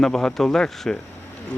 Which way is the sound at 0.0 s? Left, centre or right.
Centre.